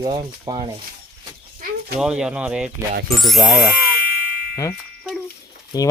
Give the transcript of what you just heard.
પાણી જોળિયો ન રે એટલે આ સીધું આવ્યા. હમ.